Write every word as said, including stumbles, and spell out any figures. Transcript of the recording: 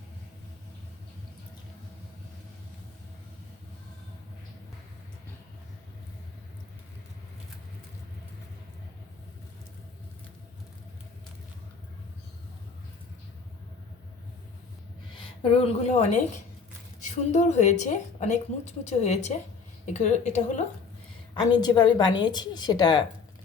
রোলগুলো অনেক সুন্দর হয়েছে, অনেক মুচমুচে হয়েছে। এটা হলো আমি যেভাবে বানিয়েছি সেটা।